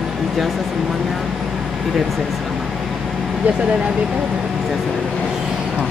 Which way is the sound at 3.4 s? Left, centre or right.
Right.